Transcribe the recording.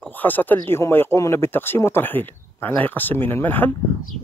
وخاصة اللي هما يقومون بالتقسيم والترحيل، معناه يقسم من المنحل.